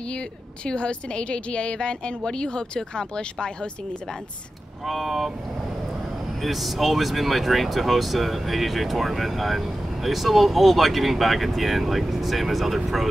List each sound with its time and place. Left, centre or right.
0.7 s a woman's voice: centre
4.8 s speech: centre
6.4 s speech: centre